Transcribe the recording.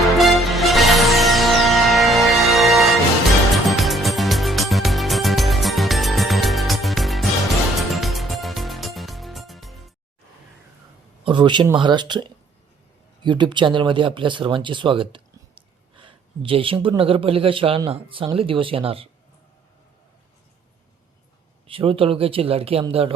Roshan Maharashtra YouTube चॅनलमध्ये आपल्या सर्वांचे स्वागत. जयसिंगपूर नगरपालिका शाळांना चांगले दिवस येणार. शिरूर तालुक्याचे लाडके आमदार.